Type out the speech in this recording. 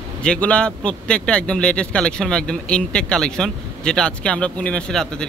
যেগুলা প্রত্যেকটা একদম লেটেস্ট কালেকশন বা একদম ইনটেক কালেকশন, যেটা আজকে আমরা পূর্ণিমাসের আপনাদের।